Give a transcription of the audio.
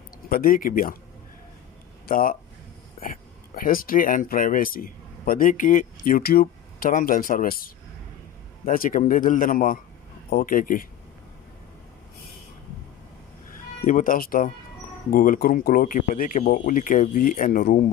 په دې کې بیا دا هیسټری اینډ پرایویسي، په دې کې یوټیوب ټرمز اینډ سرویس دا چې کوم دی دلته نه به اوکې کې دی به تاسو ته ګوګل کروم کلو کې په دې کې به ولیکئ وی ان روم.